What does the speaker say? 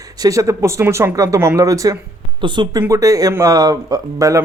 সেই সাথে প্রশ্নমূল সংক্রান্ত মামলা রয়েছে। তো সুপ্রিম কোর্টে বেলা।